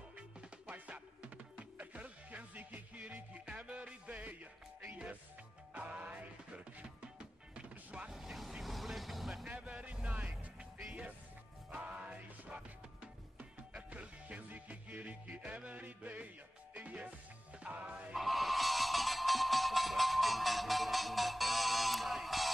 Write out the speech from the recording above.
Pa sad, Krk kenzi kikiriki every day. Yes, I Krk. Žvakenzi bule gume every night. Yes, I žvak. Krk kenzi kikiriki every day. Yes, I Krk. Žvakenzi bule gume every night.